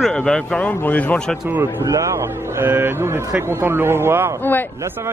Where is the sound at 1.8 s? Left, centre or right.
Right.